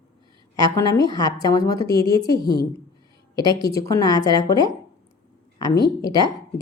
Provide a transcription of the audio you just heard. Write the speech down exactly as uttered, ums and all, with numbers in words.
এখন আমি হাফ চামচ মতো দিয়ে দিয়েছি হিং। এটা কিছুক্ষণ নাড়াচাড়া করে আমি এটা।